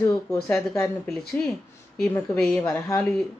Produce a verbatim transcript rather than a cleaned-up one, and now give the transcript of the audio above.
కోశాధికారిని పిలిచి ఈమెకు వెయ్యి వరహాలు.